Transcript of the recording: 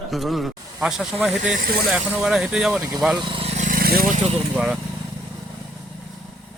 আসার সময় হেঁটে এসেছি বলে এখনো বাড়া হেঁটে যাবো নাকি? বাল দেবো চোদন বাড়া।